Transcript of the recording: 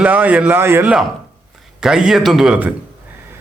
എല്ലാം എല്ലാം എല്ലാം കയ്യെത്തും ദൂരത്ത്.